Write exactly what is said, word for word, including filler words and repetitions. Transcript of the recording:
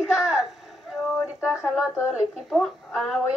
Yo ahorita jalo a todo el equipo. Ah, voy.